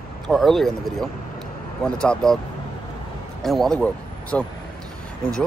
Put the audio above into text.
Or earlier in the video, going to Top Dog and Wally World. So enjoy.